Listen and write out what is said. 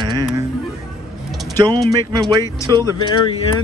Don't make me wait till the very end.